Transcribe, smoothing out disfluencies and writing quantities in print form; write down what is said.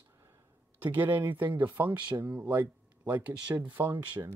to get anything to function like it should function.